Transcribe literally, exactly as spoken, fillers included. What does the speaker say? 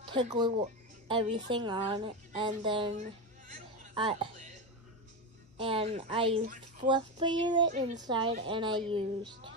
To glue everything on, and then I and I used fluff for the inside, and I used.